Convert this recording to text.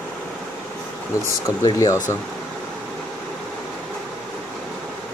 Looks completely awesome.